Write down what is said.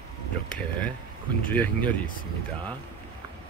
이렇게 군주의 행렬이 있습니다.